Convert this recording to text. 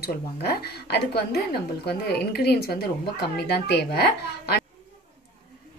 சொல்லுவாங்க. அதுக்கு வந்து நம்மளுக்கு வந்து இன்க்ரீடியன்ஸ் வந்து ரொம்ப கம்மி தான் தேவை.